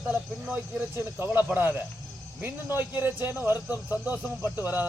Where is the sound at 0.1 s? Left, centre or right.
Centre.